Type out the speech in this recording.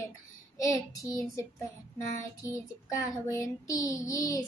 18 18 19 19 20 20.